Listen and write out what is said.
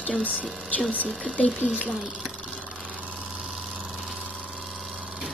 Chelsea, could they please like?